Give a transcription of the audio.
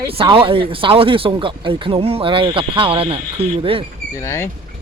สาวไอ้สาวที่ส่งกับไอ้ขนมอะไรกับข้าวอะไรน่ะคืออยู่ดิ อยู่ไหน?